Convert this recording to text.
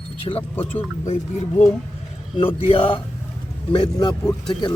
ছিলাম। প্রচুর বীরভূম, নদিয়া, মেদিনীপুর থেকে।